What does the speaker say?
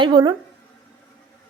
বলুন।